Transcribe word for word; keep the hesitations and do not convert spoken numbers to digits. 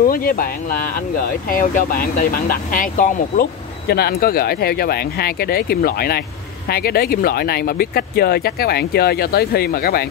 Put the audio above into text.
Hứa với bạn là anh gửi theo cho bạn, tại bạn đặt hai con một lúc cho nên anh có gửi theo cho bạn hai cái đế kim loại này. Hai cái đế kim loại này mà biết cách chơi chắc các bạn chơi cho tới khi mà các bạn.